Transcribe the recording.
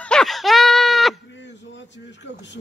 Prije izolacije, vidiš kako su.